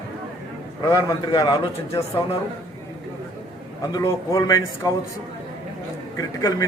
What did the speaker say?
ప్రధానమంత్రి గారు ఆలోచన చేస్తూ ఉన్నారు. అందులో కోల్ మైన్స్ కావచ్చు, క్రిటికల్.